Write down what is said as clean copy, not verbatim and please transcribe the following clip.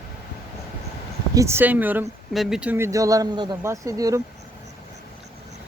Hiç sevmiyorum ve bütün videolarımda da bahsediyorum.